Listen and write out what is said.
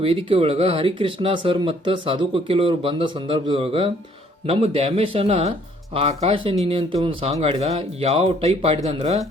ವೇದಿಕೆ ಒಳಗ ಹರಿಕೃಷ್ಣ ಸರ್ ಮತ್ತು ಸಾಧು ಕೋಕಿಲ ಅವರು ಬಂದ ಸಂದರ್ಭದೊಳಗ ನಮ್ಮ ದ್ಯಾಮೇಶನ ಆಕಾಶ ನೀನೆ ಅಂತ ಒಂದು ಸಾಂಗ್ ಆಡಿದ. ಯಾವ ಟೈಪ್ ಆಡಿದ ಅಂದ್ರ.